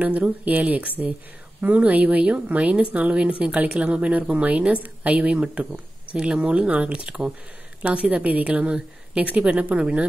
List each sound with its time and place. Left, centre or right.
0.5 s speech: right